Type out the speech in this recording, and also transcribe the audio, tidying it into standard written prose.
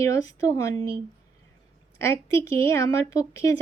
নিরস্ত হননি। একদিকে আমার পক্ষে।